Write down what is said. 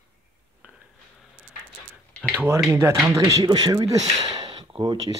თუ არ გინდათ ამ დღეში რომ შევიდეს გოჭის.